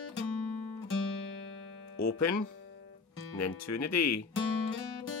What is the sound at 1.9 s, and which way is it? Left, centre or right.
Speech, left.